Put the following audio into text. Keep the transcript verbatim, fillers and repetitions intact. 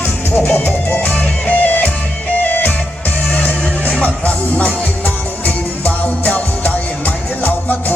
โอ้โห เมื่อครั้งนั้นอีนางดีบ่าวจำได้ไหมเราก็ถู